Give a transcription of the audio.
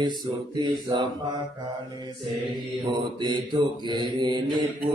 visuddhi sabbakālesehi hoti dukkhehi nibbuti.